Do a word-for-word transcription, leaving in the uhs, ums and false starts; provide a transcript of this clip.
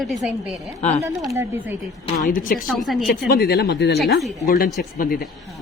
Design ಬೇರೆ, ಒಂದೊಂದು ಒಂದೊಂದು ಡಿಸೈನ್ ಇದೆ. ಹಾ, ಇದು ಚೆಕ್ಸ್ ಚೆಕ್ಸ್ ಬಂದಿದೆ ಅಲ್ಲ ಮಧ್ಯದಲ್ಲೆಲ್ಲ? ಗೋಲ್ಡನ್ ಚೆಕ್ಸ್ ಬಂದಿದೆ.